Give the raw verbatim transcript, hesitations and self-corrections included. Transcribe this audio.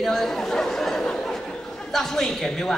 You know, last weekend, my wife.